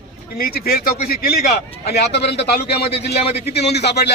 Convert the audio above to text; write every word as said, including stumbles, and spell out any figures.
तुम्ही याची फेर चौकशी केली का? आणि आतापर्यंत तालुक्यामध्ये, जिल्ह्यामध्ये किती नोंदी सापडल्या?